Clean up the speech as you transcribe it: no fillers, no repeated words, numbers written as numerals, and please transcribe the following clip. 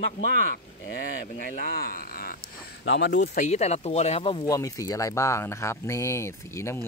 มากๆเป็นไงล่ะ เรามาดูสีแต่ละตัวเลยครับว่าวัวมีสีอะไรบ้างนะครับนี่สีน้ำเงิน